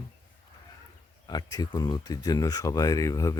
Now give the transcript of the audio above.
আর্থিক উন্নতির জন্য সবাই এইভাবে।